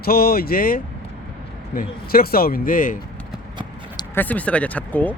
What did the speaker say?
저 이제 네, 체력 싸움인데 패스미스가 이제 잦고.